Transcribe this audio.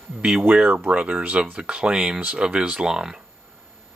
Beware, brothers, of the claims of Islam.